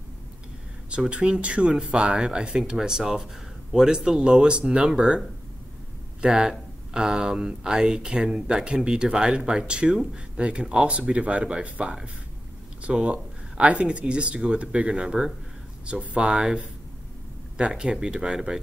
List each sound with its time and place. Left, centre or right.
0.8 s speech: centre
6.2 s speech: centre